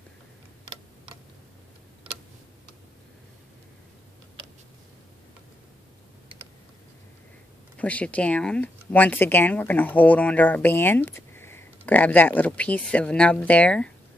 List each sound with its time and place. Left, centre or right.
7.7 s speech: centre